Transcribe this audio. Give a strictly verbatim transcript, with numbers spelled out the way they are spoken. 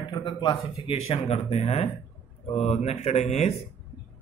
Matter का classification करते हैं। तो next heading is.